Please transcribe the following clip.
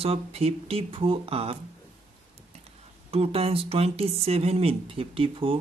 Of 54 are 2 times 27 mean 54.